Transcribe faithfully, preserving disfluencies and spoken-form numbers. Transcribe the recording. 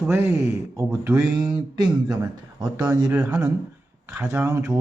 Way of doing things 하면 어떠한 일을 하는 가장 좋은.